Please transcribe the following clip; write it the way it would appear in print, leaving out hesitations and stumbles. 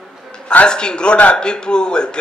Asking grown-up people with